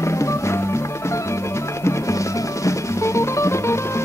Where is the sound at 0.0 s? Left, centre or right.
Left.